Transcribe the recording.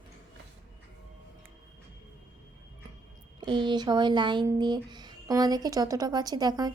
এই যে সবাই লাইন দিয়ে, তোমাদেরকে যতটা পারছি দেখানোর।